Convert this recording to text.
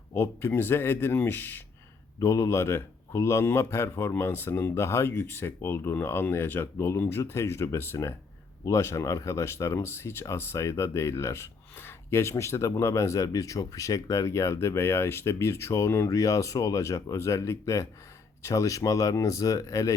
Optimize edilmiş doluları kullanma performansının daha yüksek olduğunu anlayacak dolumcu tecrübesine ulaşan arkadaşlarımız hiç az sayıda değiller. Geçmişte de buna benzer birçok fişekler geldi veya işte birçoğunun rüyası olacak, özellikle çalışmalarınızı ele